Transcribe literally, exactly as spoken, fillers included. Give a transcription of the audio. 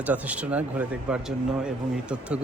যথেষ্ট না ঘুরে দেখবার জন্য এবং এই তথ্য।